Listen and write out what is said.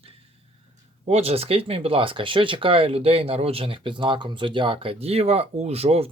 Отже, скажіть мені, будь ласка, що чекає людей, народжених під знаком Зодіака Діва, у жовтні?